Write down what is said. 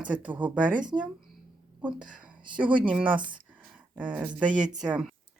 Березня. От сьогодні в нас, здається,